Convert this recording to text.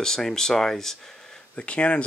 The same size. The Canon's